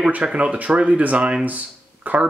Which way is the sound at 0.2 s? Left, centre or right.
Right.